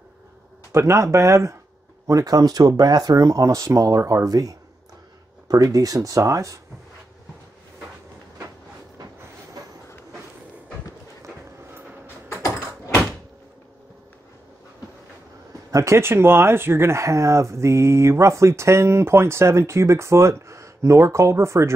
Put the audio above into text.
But not bad when it comes to a bathroom on a smaller RV. Pretty decent size. Now, kitchen-wise, you're going to have the roughly 10.7 cubic foot Norcold refrigerator.